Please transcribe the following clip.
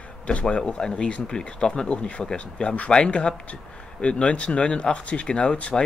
Das war ja auch ein Riesenglück, darf man auch nicht vergessen. Wir haben Schwein gehabt, 1989, genau 2